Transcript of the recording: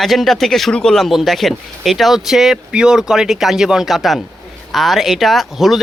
Magenta থেকে শুরু করলাম বোন, দেখেন এটা হচ্ছে পিওর কোয়ালিটি কাঞ্জিভরম কাতান, আর এটা হলুদ।